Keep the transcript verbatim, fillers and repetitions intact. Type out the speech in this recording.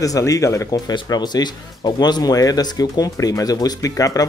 Ali, galera, confesso pra vocês, algumas moedas que eu comprei, mas eu vou explicar pra